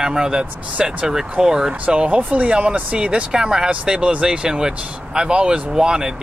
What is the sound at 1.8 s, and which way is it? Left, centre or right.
Speech, right.